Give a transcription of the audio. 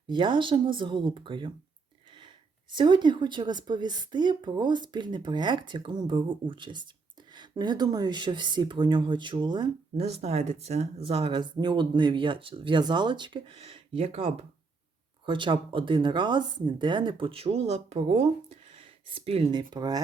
В'яжемо з голубкою. Сьогодні я хочу розповісти про спільний проєкт, в якому беру участь. Ну, я думаю, що всі про нього чули. Не знайдеться зараз ні одної в'язалочки, яка б хоча б один раз ніде не почула про спільний проєкт.